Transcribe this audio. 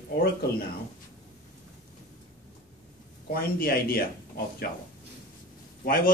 Oracle now coined the idea of Java. Why was